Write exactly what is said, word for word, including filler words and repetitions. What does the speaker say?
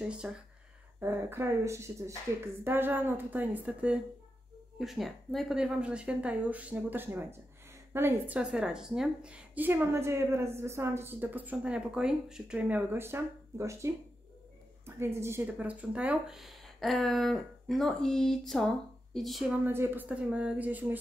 Częściach kraju jeszcze się coś śnieg zdarza, no tutaj niestety już nie. No i podejrzewam, że na święta już śniegu też nie będzie. No ale nic, trzeba sobie radzić, nie? Dzisiaj mam nadzieję, że teraz wysłałam dzieci do posprzątania pokoi. Jeszcze wczoraj miały gościa, gości, więc dzisiaj dopiero sprzątają. No i co? I dzisiaj mam nadzieję postawimy gdzieś, umieścimy.